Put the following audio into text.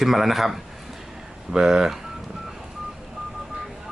ขึ้นมาแล้วนะครับ เบอร์